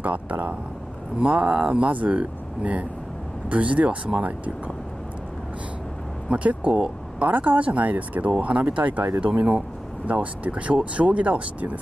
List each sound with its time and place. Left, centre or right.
0.0 s speech: right
1.9 s speech: right
6.3 s speech: right